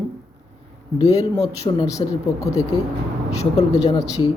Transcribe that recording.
দোয়েল মৎস্য নার্সারির পক্ষ থেকে সকলকে জানাচ্ছি।